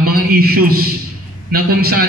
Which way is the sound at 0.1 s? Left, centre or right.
Right.